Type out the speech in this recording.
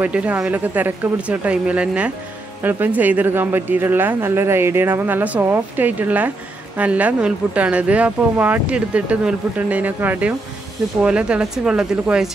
പറ്റും. രാവിലൊക്കെ തിരക്ക് പിടിച്ച ടൈമിൽ തന്നെ എളുപ്പം ചെയ്തെടുക്കാൻ പറ്റിയിട്ടുള്ള നല്ലൊരു ഐഡിയ ആണ്. അപ്പോൾ നല്ല സോഫ്റ്റ് ആയിട്ടുള്ള നല്ല നൂൽപുട്ടാണിത്. അപ്പോൾ വാട്ടിയെടുത്തിട്ട് നൂൽപുട്ടുണ്ടതിനെക്കാട്ടിയും ഇതുപോലെ തിളച്ച വെള്ളത്തിൽ കുഴച്ച്.